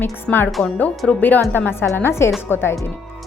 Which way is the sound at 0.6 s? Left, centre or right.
Left.